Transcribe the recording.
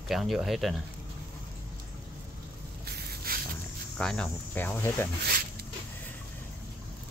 Kéo nhựa hết rồi này. Đấy, cái nào cũng kéo hết rồi này.